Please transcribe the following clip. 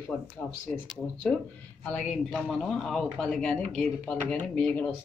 4 drops వేసుకోవచ్చు. అలాగే ఇంట్లో మనం ఆవు పాలు కానీ గేదె పాలు కానీ మీగడ.